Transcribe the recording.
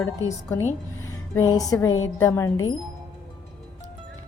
తీసుకుని వేసి వేయిద్దామండి.